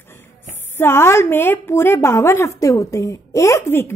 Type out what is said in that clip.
साल में पूरे 52 हफ्ते होते हैं। एक वीक।